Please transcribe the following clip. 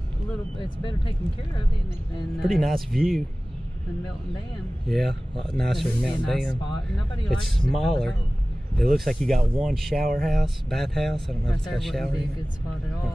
A little, it's better taken care of, isn't it? Than pretty nice view. Than Melton Dam. Yeah, a lot nicer than Melton Dam. Spot. Nobody it's smaller. It looks like you got one shower house, bath house. I don't know if it's got a shower. Be a good spot at all.